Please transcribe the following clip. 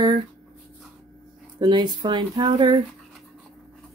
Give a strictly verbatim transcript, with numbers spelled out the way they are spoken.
The nice fine powder.